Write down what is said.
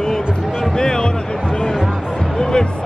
Jogo, ficaram meia hora rezando, conversando.